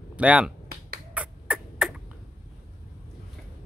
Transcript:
Đen.